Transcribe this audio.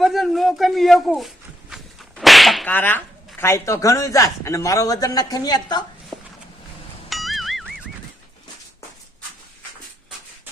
વજન નો કમી શકું. કારા ખાય તો ઘણું જાસ અને મારો વજન ન ખમી શકતો.